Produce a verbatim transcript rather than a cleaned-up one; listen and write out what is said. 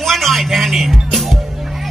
หัวหน่อยแท้นี่